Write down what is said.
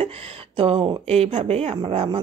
তো এইভাবেই আমরা।